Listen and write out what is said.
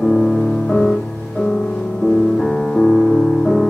(no speech)